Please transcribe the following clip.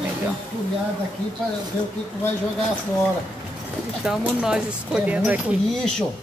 Melhor. Entulhada aqui para ver o que que vai jogar fora. Estamos nós escolhendo é aqui. Lixo.